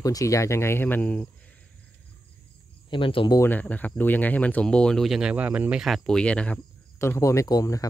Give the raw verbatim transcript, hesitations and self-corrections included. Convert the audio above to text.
คุณฉีดยายังไงให้มัน ให้มันสมบูรณ์นะครับดูยังไงให้มันสมบูรณ์ดูยังไงว่ามันไม่ขาดปุ๋ยนะครับต้นข้าวโพดไม่กลมนะครับ